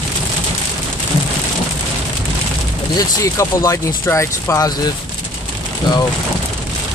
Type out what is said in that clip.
I did see a couple lightning strikes positive, so.